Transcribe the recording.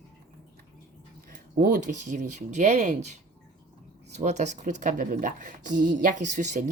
U, 299. Złota skrótka, bla, bla, bla. I jakie słyszę?